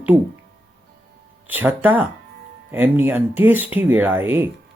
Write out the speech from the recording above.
છતાં એમની અંત્યેષ્ટિ વેળાએ.